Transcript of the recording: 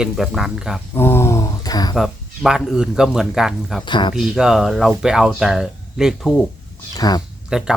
เป็นแบบนั้นครับ อ๋อครับ ครับบ้านอื่นก็เหมือนกันครับ ครับ บางทีก็เราไปเอาแต่เลขทูบ ครับ แต่กลับ